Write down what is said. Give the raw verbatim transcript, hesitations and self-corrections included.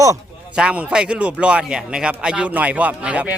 สร้างบั้งไฟขึ้นรูปรอแท้นะครับ อายุหน่อยพร้อมนะครับ